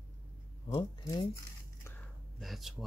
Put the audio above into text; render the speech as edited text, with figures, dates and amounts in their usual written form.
Okay, that's what.